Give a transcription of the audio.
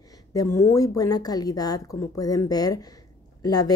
De muy buena calidad, como pueden ver, la